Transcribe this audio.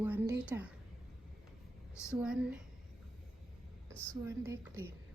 วนเด้จ้ะ สวน สวนเด็กเล่น